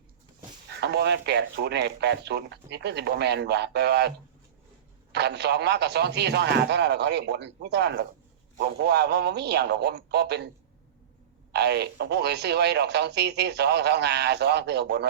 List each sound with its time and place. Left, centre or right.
0.8 s speech: right
5.1 s speech: right
11.5 s speech: right